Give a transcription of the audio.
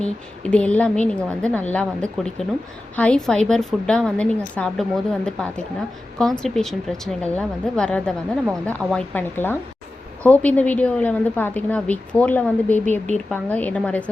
இது எல்லாமே நீங்கள் வந்து நல்லா வந்து குடிக்கணும். ஹை ஃபைபர் ஃபுட்டாக வந்து நீங்கள் சாப்பிடும் போது வந்து பார்த்திங்கன்னா கான்ஸ்டிபேஷன் பிரச்சனைகள்லாம் வந்து வர்றதை வந்து நம்ம வந்து அவாய்ட் பண்ணிக்கலாம். ஹோப் இந்த வீடியோவில் வந்து பார்த்திங்கன்னா வீக் 4ல் வந்து பேபி எப்படி இருப்பாங்க, என்ன மாதிரி.